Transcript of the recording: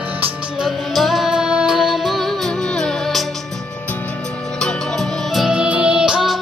Nagmamahal.